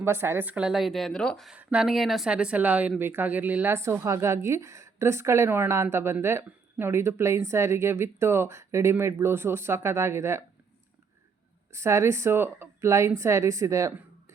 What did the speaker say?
ತುಂಬ ಸ್ಯಾರೀಸ್ಗಳೆಲ್ಲ ಇದೆ ಅಂದರು. ನನಗೇನೋ ಸ್ಯಾರೀಸ್ ಎಲ್ಲ ಏನು ಬೇಕಾಗಿರಲಿಲ್ಲ. ಸೊ ಹಾಗಾಗಿ ಡ್ರೆಸ್ಗಳೇ ನೋಡೋಣ ಅಂತ ಬಂದೆ. ನೋಡಿ, ಇದು ಪ್ಲೈನ್ ಸ್ಯಾರಿಗೆ with readymade blouse ಸಖತ್ತಾಗಿದೆ. ಸ್ಯಾರೀಸು ಪ್ಲೈನ್ ಸ್ಯಾರೀಸ್ ಇದೆ.